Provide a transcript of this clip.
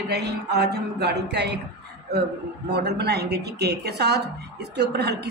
रहीम। आज हम गाड़ी का एक मॉडल बनाएंगे जी केक के साथ। इसके ऊपर हल्की।